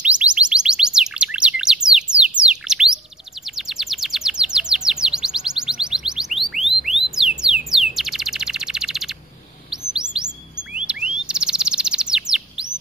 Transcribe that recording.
(no speech)